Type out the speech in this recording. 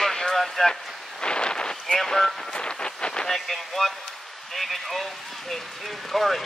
You're on deck. Amber, Tank in 1, David O in 2, Corey.